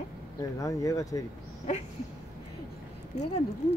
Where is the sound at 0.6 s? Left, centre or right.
Centre.